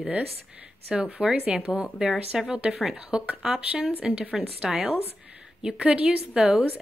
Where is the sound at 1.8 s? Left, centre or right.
Centre.